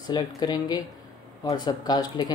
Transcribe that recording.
Select करेंगे और सब कास्ट लिखेंगे।